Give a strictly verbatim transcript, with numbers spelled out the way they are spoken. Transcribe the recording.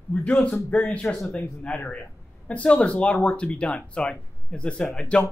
We're doing some very interesting things in that area. And still, there's a lot of work to be done. So I, as I said, I don't